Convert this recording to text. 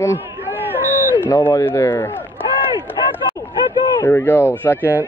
Nobody there. Here we go. Second.